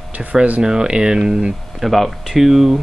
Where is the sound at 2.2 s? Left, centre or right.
Centre.